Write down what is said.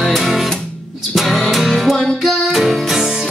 21 guns.